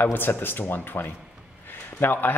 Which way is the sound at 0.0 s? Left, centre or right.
Left.